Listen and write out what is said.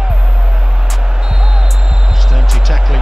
Sturdy tackling.